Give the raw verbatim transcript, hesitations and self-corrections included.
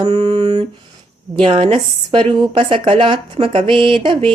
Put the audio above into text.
ज्ञानस्वरूपसकलात्मकवेद।